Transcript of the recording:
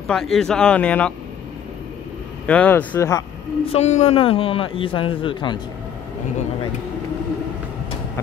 112年了，6月24号，松的呢，那1344抗击，拜拜。